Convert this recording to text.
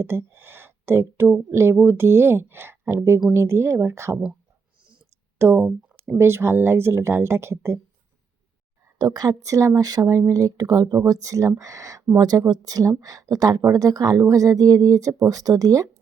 খেতে। তো একটু লেবু দিয়ে আর বেগুনি দিয়ে এবার খাবো। তো বেশ ভালো লাগছিলো ডালটা খেতে। তো খাচ্ছিলাম আর সবাই মিলে একটু গল্প করছিলাম, মজা করছিলাম। তো তারপরে দেখো আলু ভাজা দিয়ে দিয়েছে পোস্ত দিয়ে।